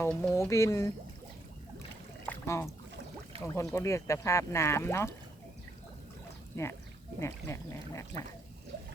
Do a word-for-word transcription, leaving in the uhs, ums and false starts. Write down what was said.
หมูบิน อ๋อ บางคนก็เรียกแต่ภาพน้ำเนาะ เนี่ย เนี่ย เนี่ย เนี่ย เนี่ยเนี่ย